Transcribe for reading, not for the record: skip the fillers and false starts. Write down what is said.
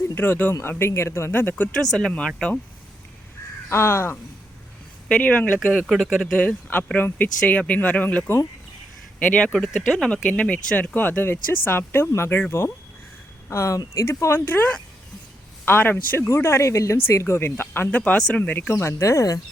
சென்றோதும் அப்படிங்கிறது வந்து அந்த குற்றம் சொல்ல மாட்டோம். பெரியவங்களுக்கு கொடுக்கறது, அப்புறம் பிச்சை அப்படின்னு வரவங்களுக்கும் நிறையா கொடுத்துட்டு நமக்கு என்ன மிச்சம் இருக்கோ அதை வச்சு சாப்பிட்டு மகிழ்வோம். இது போன்று ஆரம்பித்து கூடாரை வெல்லும் சீர்கோவிந்தா அந்த பாசுரம் வரைக்கும் வந்து.